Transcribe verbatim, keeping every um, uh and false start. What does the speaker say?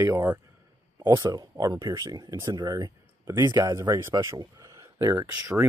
They are also armor-piercing incendiary, but these guys are very special. They are extremely